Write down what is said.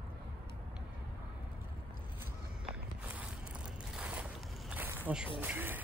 Mushroom tree.